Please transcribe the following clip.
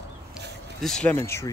This lemon tree.